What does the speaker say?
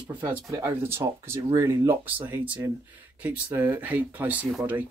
Prefer to put it over the top because it really locks the heat in, keeps the heat close to your body.